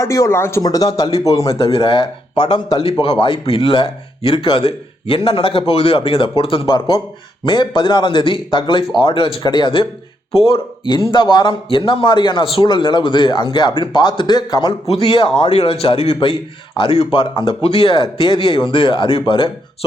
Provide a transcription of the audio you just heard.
Audio launch மட்டும் தான் தள்ளி போகுமே தவிர படம் தள்ளி போக வாய்ப்பு இல்லை, இருக்காது. என்ன நடக்க போகுது அப்படிங்கிறத பொறுத்து வந்து பார்ப்போம். மே 16ஆம் தேதி தக் life audio launch கிடையாது. போர் இந்த வாரம் என்ன மாதிரியான சூழல் நிலவுது அங்கே அப்படின்னு பார்த்துட்டு கமல் புதிய ஆடியோ லான்ச் அறிவிப்பை அறிவிப்பார். அந்த புதிய தேதியை வந்து அறிவிப்பார். ஸோ.